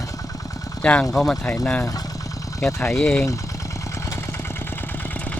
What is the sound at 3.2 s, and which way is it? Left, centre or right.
Vehicle, left.